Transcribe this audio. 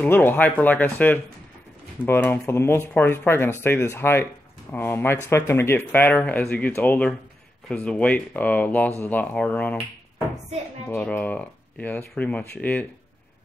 A little hyper, like I said, but for the most part, he's probably gonna stay this height. I expect him to get fatter as he gets older because the weight loss is a lot harder on him. Sit, But yeah, that's pretty much it.